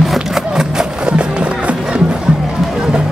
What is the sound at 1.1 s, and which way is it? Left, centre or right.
Music, right.